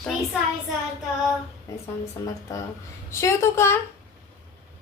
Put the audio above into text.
Shri Swami Samarth. Shri Swami Samarth. Shiv, तू का?